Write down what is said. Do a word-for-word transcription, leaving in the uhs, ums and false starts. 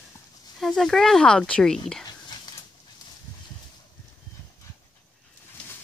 Has a groundhog tree.